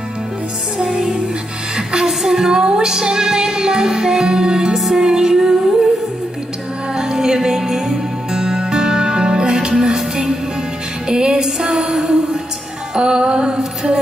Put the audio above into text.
The same as an ocean in my veins, and you'll be diving in like nothing is out of place.